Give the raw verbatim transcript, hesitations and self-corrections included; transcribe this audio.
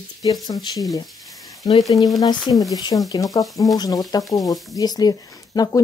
Перцем чили. Но это невыносимо, девчонки. Ну как можно вот такого вот, если на